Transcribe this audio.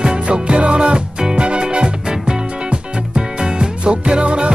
So get on up. So get on up.